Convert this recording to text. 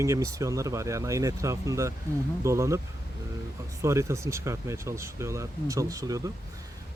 Misyonları var. Yani ayın etrafında dolanıp su haritasını çıkartmaya çalışılıyordu.